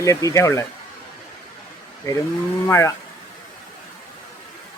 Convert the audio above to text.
എത്തിയിട്ടാ ഉള്ളത്. പെരുമഴ.